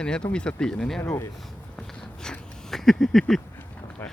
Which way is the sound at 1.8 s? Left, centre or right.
Centre.